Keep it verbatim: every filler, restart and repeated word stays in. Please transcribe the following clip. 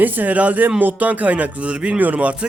Neyse, herhalde moddan kaynaklıdır, bilmiyorum artık.